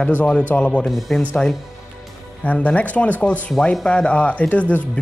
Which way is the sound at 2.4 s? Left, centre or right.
Left.